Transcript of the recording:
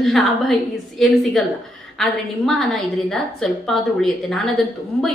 ಲಾಭ ಏನು ಸಿಗಲ್ಲ, ಆದರೆ ನಿಮ್ಮ ಹಣ ಇದರಿಂದ ಸ್ವಲ್ಪ ಆದರೂ ಉಳಿಯುತ್ತೆ. ನಾನು ಅದನ್ನು ತುಂಬ.